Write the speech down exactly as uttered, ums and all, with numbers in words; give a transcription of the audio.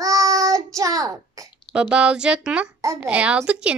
Alacak. Baba alacak mı? Evet. E aldık ya.